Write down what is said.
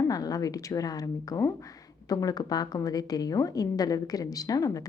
நல்லா வெடிச்சு வர ஆரம்பிக்கும். இப்போ உங்களுக்கு பார்க்கும்போதே தெரியும், இந்த அளவுக்கு இருந்துச்சுன்னா நம்மளுக்கு.